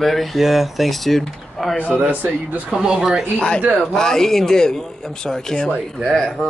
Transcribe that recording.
Baby. Yeah, thanks, dude. All right, so that's it. You just come over and eat and dip, huh? I eat and dip. I'm sorry, Cam. It's like that, huh?